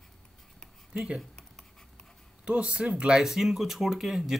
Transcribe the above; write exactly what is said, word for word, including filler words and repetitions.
ठीक है। तो सिर्फ ग्लाइसिन को छोड़ के।